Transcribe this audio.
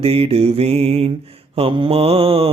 அம்மா.